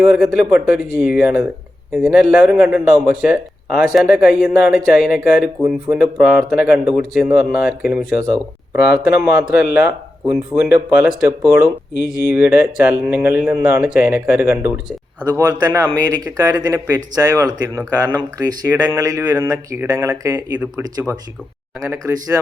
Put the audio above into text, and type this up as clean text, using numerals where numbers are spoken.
വർഗത്തിൽപ്പെട്ട ഒരു ജീവിയാണിത്. ഇതിനെല്ലാവരും കണ്ടിട്ടുണ്ടാവും. പക്ഷെ ആശാന്റെ കയ്യിൽ നിന്നാണ് ചൈനക്കാർ കുൻഫുവിന്റെ പ്രാർത്ഥന കണ്ടുപിടിച്ചതെന്ന് പറഞ്ഞാൽ ആർക്കെങ്കിലും വിശ്വാസമാവും. പ്രാർത്ഥന മാത്രമല്ല, കുൻഫുവിന്റെ പല സ്റ്റെപ്പുകളും ഈ ജീവിയുടെ ചലനങ്ങളിൽ നിന്നാണ് ചൈനക്കാർ കണ്ടുപിടിച്ചത്. അതുപോലെ തന്നെ അമേരിക്കക്കാർ ഇതിനെ പെറ്റ്സായി വളർത്തിയിരുന്നു. കാരണം കൃഷിയിടങ്ങളിൽ വരുന്ന കീടങ്ങളൊക്കെ ഇത് പിടിച്ച് ഭക്ഷിക്കും. അങ്ങനെ കൃഷി.